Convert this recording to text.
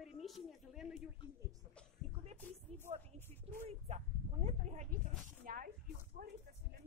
Переміщення з глиною і гіпсом. І коли прісні води інфільтруються, вони той галіт розчиняють і утворюється соляний.